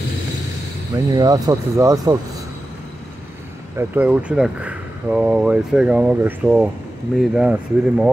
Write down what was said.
Menjaju asfalt za asfalt. E, to je učinak svega onoga što mi danas vidimo.